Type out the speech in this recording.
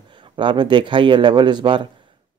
और आपने देखा ही है लेवल इस बार।